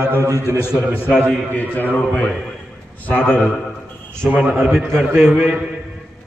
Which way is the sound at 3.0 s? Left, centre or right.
Centre.